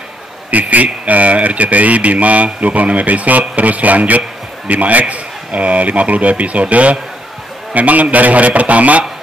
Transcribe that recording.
TV RCTI Bima 26 episode, terus lanjut Bima X 52 episode. Memang dari hari pertama.